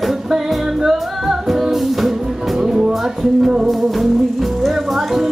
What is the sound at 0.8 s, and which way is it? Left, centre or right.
Music, centre.